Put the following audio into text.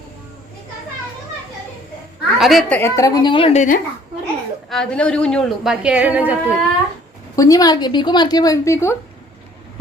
അത് എത്ര കുഞ്ഞുങ്ങളുണ്ട് ഇതിന്? അതിനൊരു കുഞ്ഞുള്ളൂ, ബാക്കി ഏഴെണ്ണം ചത്തു. കുഞ്ഞി മാർക്ക് പീക്കു, മാർക്ക് പീക്കു.